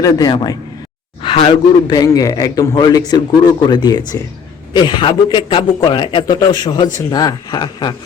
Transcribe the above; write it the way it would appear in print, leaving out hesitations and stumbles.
দে আমায়। হাড়গোড় ভেঙে একদম হরলিক্সের গুঁড়ো করে দিয়েছে। এই হাবুকে কাবু করা এতটাও সহজ না, হা হা।